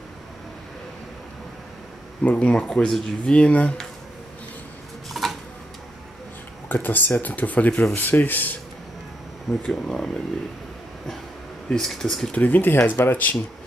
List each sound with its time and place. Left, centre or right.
2.3 s speech: centre
5.2 s a sound: centre
6.7 s speech: left
9.7 s speech: centre
11.7 s speech: centre
12.4 s speech: left